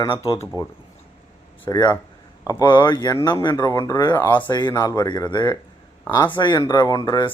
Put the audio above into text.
இல்லைன்னா தோற்று போகுது. சரியா? அப்போது எண்ணம் என்ற ஒன்று ஆசையினால் வருகிறது. ஆசை என்ற ஒன்று.